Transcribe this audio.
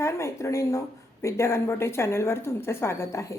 मैत्रिणींनो, विद्या गणबोटे चॅनलवर तुमचं स्वागत आहे.